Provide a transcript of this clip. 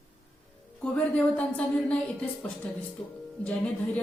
कुबेर देवतांचा निर्णय इथे स्पष्ट दिसतो. ज्याने धैर्य.